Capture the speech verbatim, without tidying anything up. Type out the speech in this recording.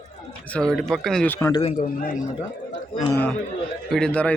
So వీటి పక్కన చూసుకున్నట్టయితే ఇంకా ఉన్నాయి అనమాట. వీటి ధర.